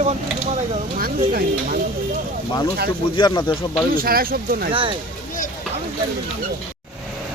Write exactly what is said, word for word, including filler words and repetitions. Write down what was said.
মানুষ তো বুঝি আর না তো সব বাড়ি গেছে। সারা শব্দ নাই।